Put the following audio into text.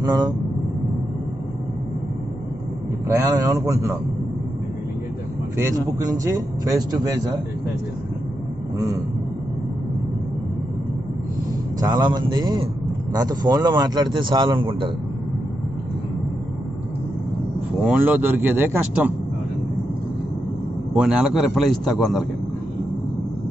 ఈ ప్రయాణం ఏమనుకుంటున్నావు? ఫేస్బుక్ నుంచి face to ఫేసా? చాలామంది నాతో ఫోన్లో మాట్లాడితే చాలు అనుకుంటారు. ఫోన్లో దొరికేదే కష్టం. ఓ నెలకు రిప్లై ఇస్తా కొందరికి.